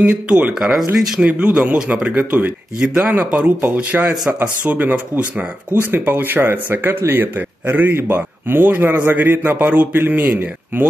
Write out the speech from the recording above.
И не только, различные блюда можно приготовить. Еда на пару получается особенно вкусная. Вкусные получаются котлеты, рыба. Можно разогреть на пару пельмени.